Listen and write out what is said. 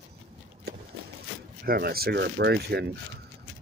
Had my cigarette break and.